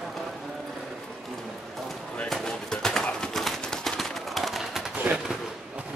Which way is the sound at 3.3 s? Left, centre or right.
Centre.